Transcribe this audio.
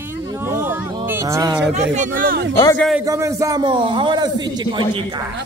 Ah, ok. Ok, comenzamos. Ahora sí, chicos y chicas.